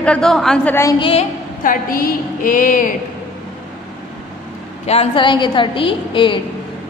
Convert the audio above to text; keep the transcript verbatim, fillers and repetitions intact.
कर दो, आंसर आएंगे थर्टी एट। क्या आंसर आएंगे? Thirty eight.